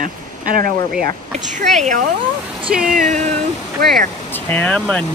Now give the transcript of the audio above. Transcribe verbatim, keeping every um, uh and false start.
I don't know where we are. A trail to where? Tamana.